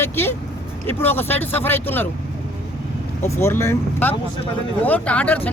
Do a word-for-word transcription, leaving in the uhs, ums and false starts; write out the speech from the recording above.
ఎక్కి ఇప్పుడు ఒక సైడ్ సఫర్ అవుతున్నారు. Four line. Court order.